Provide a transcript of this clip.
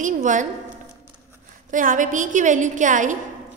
1। तो यहाँ पे p की वैल्यू क्या आई?